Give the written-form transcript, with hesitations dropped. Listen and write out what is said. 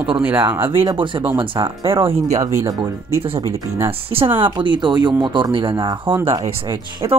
Motor nila ang available sa ibang bansa pero hindi available dito sa Pilipinas. Isa na nga po dito yung motor nila na Honda SH. Ito.